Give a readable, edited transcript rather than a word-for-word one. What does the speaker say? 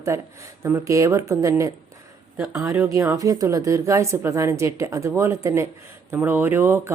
നമ്മൾക്ക് ഏവർക്കും തന്നെ ആരോഗ്യം ആഫിയത്തുള്ള ദീർഘായുസ് പ്രദാനം ചെയ്യട്ടെ. അതുപോലെ തന്നെ നമ്മുടെ ഓരോ